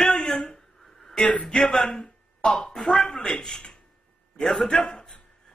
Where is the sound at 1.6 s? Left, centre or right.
Centre.